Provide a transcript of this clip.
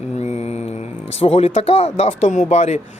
свого літака, да, в тому барі.